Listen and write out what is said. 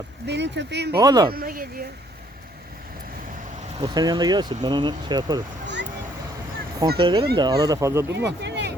Benim köpeğim benim Oğlum. yanıma geliyor. O senin yanına gelsin, ben onu şey yaparım. Kontrol ederim de arada fazla durma. Evet.